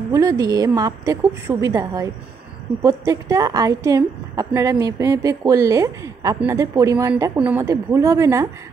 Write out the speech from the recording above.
গুলো দিয়ে মাপতে খুব সুবিধা হয়। প্রত্যেকটা আইটেম আপনারা মেপে মেপে করলে আপনাদের পরিমাণটা কোনো মতে ভুল হবে না।